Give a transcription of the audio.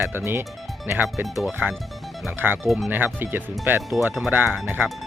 ตอนนี้นะครับเป็นตัวคานหลังคากลมนะครับ 4708 ตัวธรรมดานะครับ